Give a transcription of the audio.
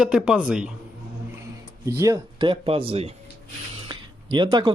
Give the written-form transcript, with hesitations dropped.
Те пази. Є те пази. Я так от.